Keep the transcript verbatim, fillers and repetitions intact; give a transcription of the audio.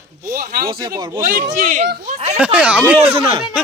বসে পড়, বসে পড়। আমি বস না।